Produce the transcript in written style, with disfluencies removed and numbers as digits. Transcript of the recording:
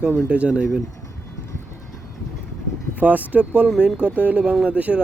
কমেন্টে জানাইবেন। First of all main কথা হলো বাংলাদেশের।